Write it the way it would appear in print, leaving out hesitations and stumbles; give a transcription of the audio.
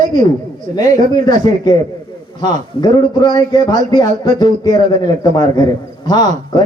चलेगी। कबीरदासेर केप। हा। गरुड पुराण केप हालती हालता जो 13 दन लगता मार घरे। हा।